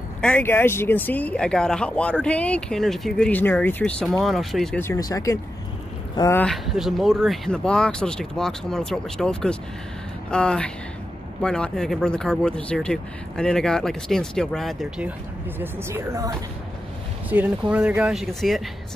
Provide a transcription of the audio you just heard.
Alright guys, as you can see, I got a hot water tank, and there's a few goodies in there. I already threw some on. I'll show you guys here in a second. There's a motor in the box. I'll just take the box home and I'll throw it in my stove because why not? And I can burn the cardboard that's there too. And then I got like a stainless steel rad there too. I don't know if you guys can see it or not. See it in the corner there, guys? You can see it. It's